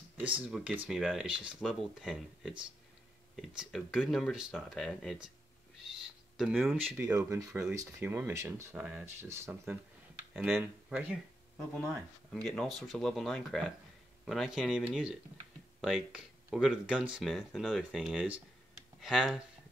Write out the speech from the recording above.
This is what gets me about it. It's just level 10. It's a good number to stop at. The moon should be open for at least a few more missions. That's just something. And then right here, level 9. I'm getting all sorts of level 9 crap when I can't even use it. Like, we'll go to the gunsmith. Another thing is, half